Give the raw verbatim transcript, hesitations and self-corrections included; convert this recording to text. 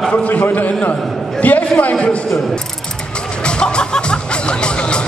Wird sich heute ändern. Die Elfenbeinküste.